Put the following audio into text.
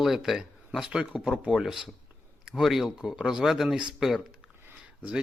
Налити настойку прополісу, горілку, розведений спирт.